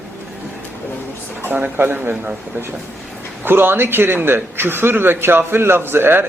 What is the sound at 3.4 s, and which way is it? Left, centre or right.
A man's voice, right.